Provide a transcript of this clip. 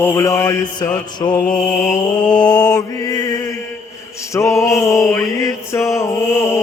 Благословляється чоловік, що боїться.